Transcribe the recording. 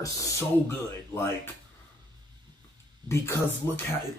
So good, like, because look how,